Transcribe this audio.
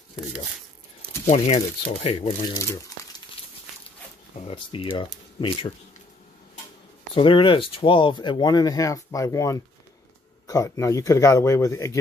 There you go. One-handed, so hey, what am I going to do? That's the Matrikx. So there it is, 12 at 1.5 by 1 cut. Now you could have got away with